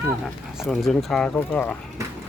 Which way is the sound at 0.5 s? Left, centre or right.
Centre.